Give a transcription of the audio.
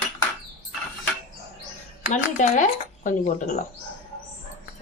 மல்லித்தழை கொஞ்சம் போட்டுக்கலாம்.